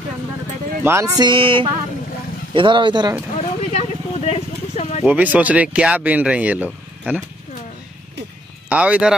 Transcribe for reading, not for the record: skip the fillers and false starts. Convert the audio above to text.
मानसी इधर आओ, इधर आओ, इधर। और वो भी जाके कूद रहे हैं, इसको कुछ समझ वो भी सोच रहे क्या बीन रहे हैं ये लोग, है ना। आओ इधर।